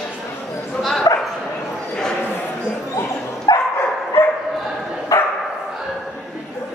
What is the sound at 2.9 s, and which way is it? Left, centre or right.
Bow-wow, left.